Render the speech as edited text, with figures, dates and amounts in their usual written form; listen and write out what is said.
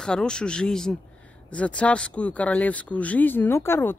Хорошую жизнь, за царскую, королевскую жизнь, но короткую.